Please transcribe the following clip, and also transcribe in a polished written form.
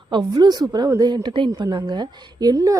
அவ்வளோ சூப்பராக வந்து என்டர்டெயின் பண்ணாங்க. எல்லா.